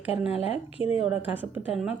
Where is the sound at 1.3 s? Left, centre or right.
Centre.